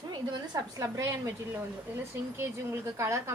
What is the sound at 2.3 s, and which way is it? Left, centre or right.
A woman's voice, right.